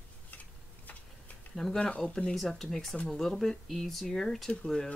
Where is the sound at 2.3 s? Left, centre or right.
Centre.